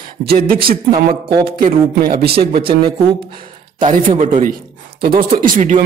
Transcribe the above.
जय दीक्षित नामक कॉप के रूप में अभिषेक बच्चन ने खूब तारीफें बटोरी। तो दोस्तों, इस वीडियो।